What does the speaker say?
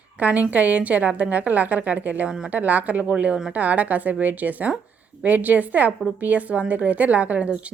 కానీ ఇంకా ఏం చేయాలో అర్థం కాక లాకర్ కాడికి వెళ్ళామన్నమాట. లాకర్లు కూడా లేవన్నమాట. ఆడ కాసేపు వెయిట్ చేసాం. వెయిట్ చేస్తే అప్పుడు PS1 దగ్గర అయితే లాకర్ అనేది వచ్చింది.